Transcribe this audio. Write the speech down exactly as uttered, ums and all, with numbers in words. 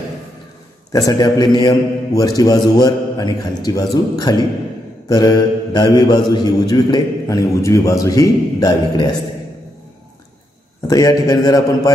त्यासाठी आपले नियम वरची बाजू वर आणि खालची बाजू खाली, तर डावी बाजू ही उजवीकडे आणि उजवी बाजू ही डावीकडे असते. आता या ठिकाणी जर आपण पाहिलं.